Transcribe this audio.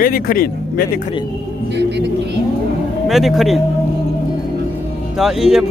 메디크린, 메디크린. 네, 메디크린. 메디크린. 자, 이 제품.